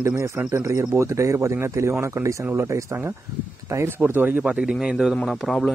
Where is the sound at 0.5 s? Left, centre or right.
Right.